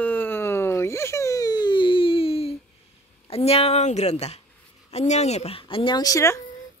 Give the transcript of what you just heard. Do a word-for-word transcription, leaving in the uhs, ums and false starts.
이히. 안녕 그런다. 안녕 해봐. 안녕 싫어?